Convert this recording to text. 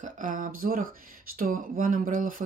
обзорах, что One Umbrella for